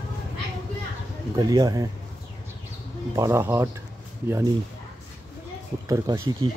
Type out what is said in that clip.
गलियां हैं बाड़ाहाट यानी उत्तरकाशी की।